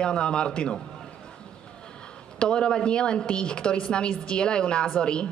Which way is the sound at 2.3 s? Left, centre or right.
Centre.